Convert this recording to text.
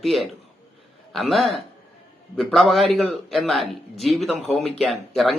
ശക്തിയായിരുന്നു. അന്ന് വിപ്ലവകാരികൾ എന്നാൽ ജീവിതം ഹോമിക്കാൻ ഇറങ്ങി.